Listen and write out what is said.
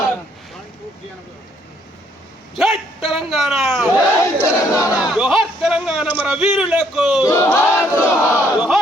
జై తెలంగాణ, జోహార్ తెలంగాణ మన వీరులకు. జోహార్.